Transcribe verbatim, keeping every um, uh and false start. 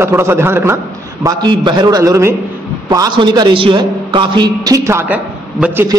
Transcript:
थोड़ा सा ध्यान रखना। बाकी बहरोड अलवर में पास होने का रेशियो है काफी ठीक ठाक है, बच्चे।